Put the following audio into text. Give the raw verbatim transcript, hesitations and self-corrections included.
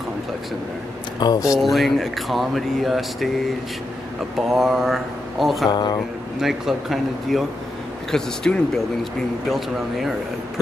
Complex in there. Oh, bowling, a comedy uh, stage, a bar, all kind Wow. of like a nightclub kind of deal, because the student buildings being built around the area.